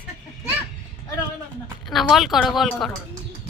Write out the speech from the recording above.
না, বল করো, বল করো।